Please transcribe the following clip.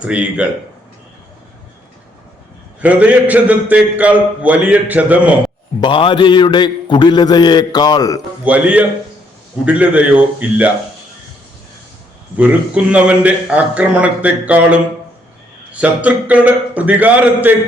സ്ത്രീകൾ. ഹൃദയക്ഷതത്തേക്കാൾ വലിയ ക്ഷതമോ ഭാര്യയുടെ കുടിലതയേക്കാൾ വലിയ കുടിലതയോ ഇല്ല. വെറുക്കുന്നവന്റെ ആക്രമണത്തെക്കാളും ശത്രുക്കളുടെ പ്രതികാരത്തെ.